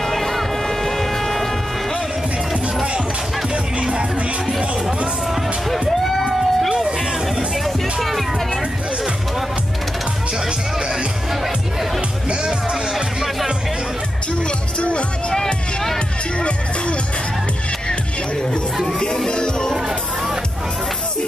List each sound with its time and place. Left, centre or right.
0.0 s vehicle: centre
5.7 s a sound: centre
7.6 s music: centre
12.9 s music: centre
14.8 s music: left
15.4 s music: centre
16.3 s music: left
18.9 s music: left